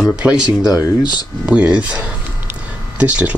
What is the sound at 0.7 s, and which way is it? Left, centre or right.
Speech, left.